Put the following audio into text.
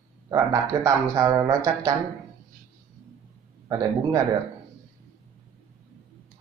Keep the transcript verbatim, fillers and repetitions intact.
Các bạn đặt cái tăm sao cho nó chắc chắn và để búng ra được.